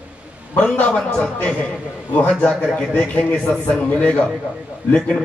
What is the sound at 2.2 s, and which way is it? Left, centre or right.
A man's voice, centre.